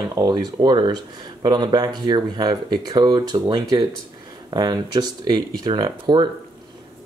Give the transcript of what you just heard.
All these orders. But on the back here we have a code to link it and just a Ethernet port.